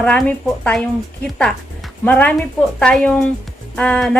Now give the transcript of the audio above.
Marami po tayong kita. Marami po tayong